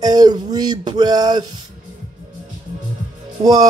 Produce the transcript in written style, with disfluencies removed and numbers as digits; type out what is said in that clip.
Every breath.